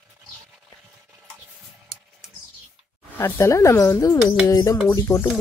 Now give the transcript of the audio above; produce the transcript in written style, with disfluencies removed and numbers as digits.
அடுத்தால நம்ம வந்து இதை மூடி போட்டு.